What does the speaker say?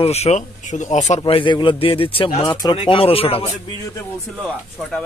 1500, শুধু offer price এগুলো দিয়ে দিচ্ছে মাত্র 1500 টাকা। আমাদের ভিডিওতে বলছিল 6টা।